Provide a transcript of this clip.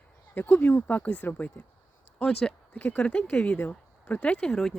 Яку б йому пакость зробити. Отже, таке коротеньке відео про 3 грудня.